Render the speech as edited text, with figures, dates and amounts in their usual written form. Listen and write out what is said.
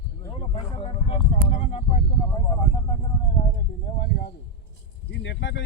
ఎవరు పైసలు కట్టడానికి అందరం సంపాదిస్తున్న పైసలు అందరి దగ్గర ఉన్నాయి రాయరెడ్డి, లేవని కాదు. దీన్ని ఎట్లయితే.